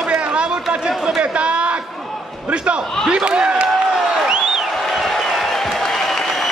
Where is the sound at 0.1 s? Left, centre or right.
Right.